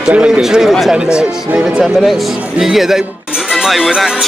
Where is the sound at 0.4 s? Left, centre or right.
Centre.